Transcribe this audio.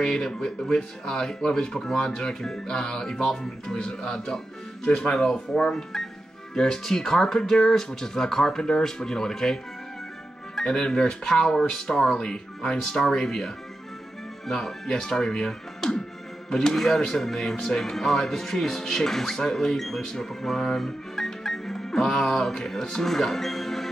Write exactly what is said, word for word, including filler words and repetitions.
With, with uh, one of his Pokemon so I can uh, evolve him into his uh, so here's my little form. There's T Carpenters, which is the Carpenters, but you know what, okay. And then there's Power Starly. I mean Staravia. No, yeah, Staravia. But you, you understand the namesake. Alright, this tree is shaking slightly. Let's see what Pokemon. Uh, okay, let's see what we got.